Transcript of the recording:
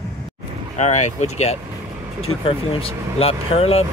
All right, what'd you get? Two perfumes. La Perla.